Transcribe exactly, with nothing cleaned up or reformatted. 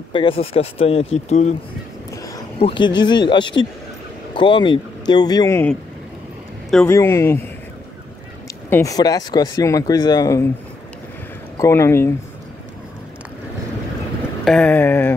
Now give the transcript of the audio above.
Pegar essas castanhas aqui tudo. Porque dizem, acho que come. Eu vi um eu vi um um frasco assim, uma coisa, qual o nome? É.